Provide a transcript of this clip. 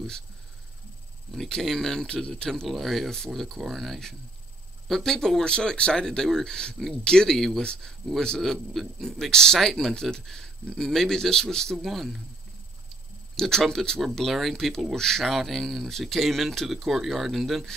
When he came into the temple area for the coronation. But people were so excited, they were giddy with excitement that maybe this was the one. The trumpets were blaring, people were shouting, and as he came into the courtyard, and then